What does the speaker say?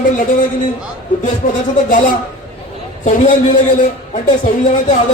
लढवला गेली, देश प्रजासत्ताक झाला, संविधान लिहिलं गेलं आणि त्या संविधानाच्या आधारे.